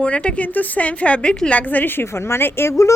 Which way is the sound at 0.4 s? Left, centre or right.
Left.